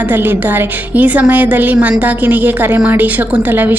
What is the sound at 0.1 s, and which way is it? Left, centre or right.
A woman's voice, right.